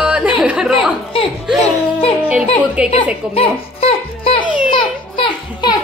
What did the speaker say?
Agarró el cupcake que se comió.